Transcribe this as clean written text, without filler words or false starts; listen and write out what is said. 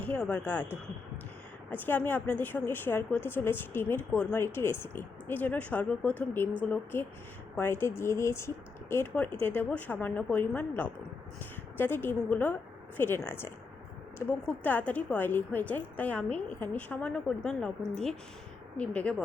ওবারাকাতুহু। আজকে আমি আপনাদের সঙ্গে শেয়ার করতে চলেছি ডিমের কোরমার একটি রেসিপি। এই জন্য সর্বপ্রথম ডিমগুলোকে কড়াইতে দিয়ে দিয়েছি। এরপর এতে দেবো সামান্য পরিমাণ লবণ, যাতে ডিমগুলো ফেটে না যায় এবং খুব তাড়াতাড়ি বয়েলিং হয়ে যায়। তাই আমি এখানে সামান্য পরিমাণ লবণ দিয়ে ডিমটাকে।